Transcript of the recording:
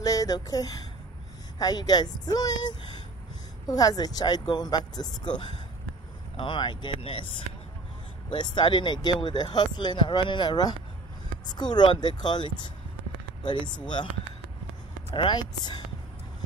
Okay, how you guys doing? Who has a child going back to school? Oh my goodness, we're starting again with the hustling and running around. School run, they call it, but it's well. All right.